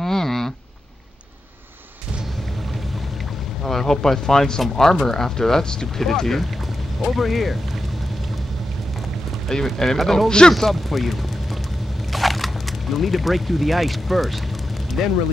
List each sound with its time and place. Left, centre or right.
0.0 s a sound: centre
3.6 s speech: centre
7.0 s speech: centre
9.5 s speech: centre
10.5 s speech: centre
12.1 s crushing: centre
12.9 s speech: centre